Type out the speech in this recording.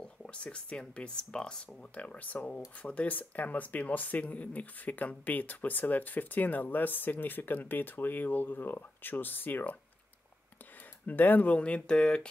Or 16 bits bus or whatever. So for this MSB, most significant bit, we select 15, and less significant bit we will choose 0. Then we'll need the